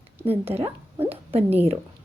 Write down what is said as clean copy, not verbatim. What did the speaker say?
ನಂತರ ಒಂದು ಪನ್ನೀರು.